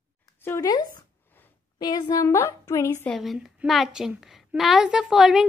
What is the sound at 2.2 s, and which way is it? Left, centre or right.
Speech, left.